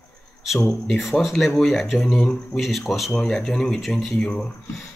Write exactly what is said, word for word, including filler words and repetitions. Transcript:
So the first level you are joining, which is course one, you are joining with twenty euro.